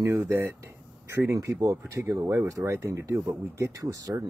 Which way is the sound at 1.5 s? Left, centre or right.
Right.